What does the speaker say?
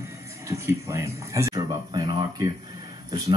To keep playing. Sure about playing hockey. There's